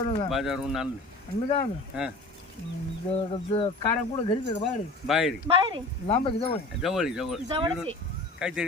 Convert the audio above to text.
बाजारून आणलं. आणि मी काय म्हणतो, हा. कारण कुठं घरीच आहे का बाहेर आहे? बाहेर आहे. बाहेर आहे. लांब आहे की जवळ आहे? जवळ आहे, जवळ. जवळच आहे. काहीतरी.